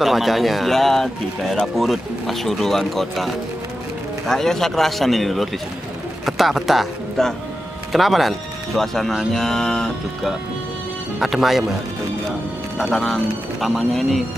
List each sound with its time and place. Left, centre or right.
0.0 s speech: centre